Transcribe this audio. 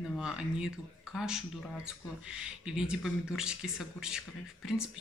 А не эту кашу дурацкую или эти помидорчики с огурчиками. В принципе,